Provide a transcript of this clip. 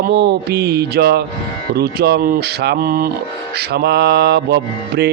য রুচং সামাবব্রে।